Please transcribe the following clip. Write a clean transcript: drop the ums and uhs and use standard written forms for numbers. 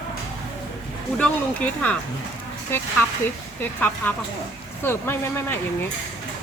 อุด้งลุงคิดค่ะ Take cup สิ take cup up เสิร์ฟไม่ไม่ไม่ไม่อย่างนี้